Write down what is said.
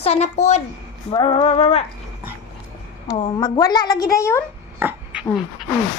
Sana pod. Oh, magwala lagi dayon.